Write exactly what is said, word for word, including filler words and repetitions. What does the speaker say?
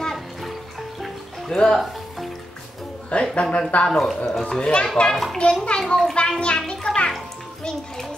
Nữa. Đấy, đang đang tan rồi, ở, ở dưới này có. Đang tan biến thành màu vàng nhạt đi các bạn. Mình thấy.